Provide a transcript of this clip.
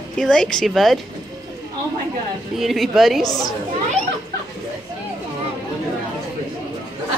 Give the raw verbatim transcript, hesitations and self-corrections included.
He likes you, bud. Oh my gosh. You gonna be buddies?